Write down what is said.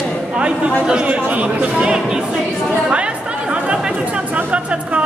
Այդի ունի էլի, ինքը խի է կիսում։ Հայաստանի Հանրապետության ցանկացած։